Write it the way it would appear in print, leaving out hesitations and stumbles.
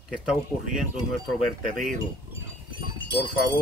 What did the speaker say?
Que está ocurriendo en nuestro vertedero. Por favor.